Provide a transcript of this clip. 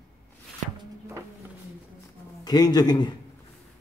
개인적인 일에 있어서. 개인적인 일.